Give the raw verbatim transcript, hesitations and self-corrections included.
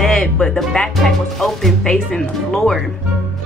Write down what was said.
Bed, but the backpack was open facing the floor.